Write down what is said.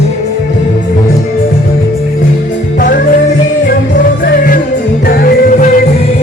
பதவியும் புகழும் தருவது.